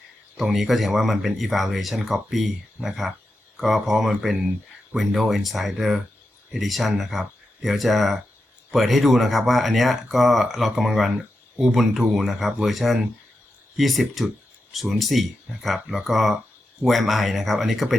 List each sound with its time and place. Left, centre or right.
0.5 s speech: centre